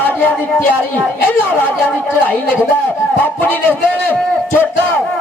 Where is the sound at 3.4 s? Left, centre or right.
Left.